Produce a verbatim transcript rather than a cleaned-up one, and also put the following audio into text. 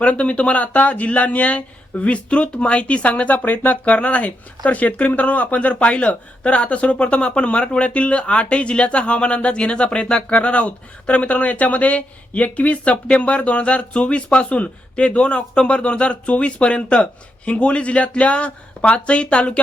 परंतु मी तुम्हाला आता जिल्हानिहाय विस्तृत माहिती सांगण्याचा प्रयत्न करणार आहे. तर शेतकरी मित्रांनो, आपण जर पाहिलं तर आता सर्वप्रथम आपण मराठवाड्यातील आठही जिल्ह्याचा हवामान अंदाज घेण्याचा प्रयत्न करणार आहोत. तर मित्रांनो, याच्यामध्ये एकवीस सप्टेंबर दोन हजार चोवीस पासून ते दोन ऑक्टोबर दोन हजार चोवीस पर्यंत हिंगोली जिल्ह्यातल्या पाचही तालुक्या.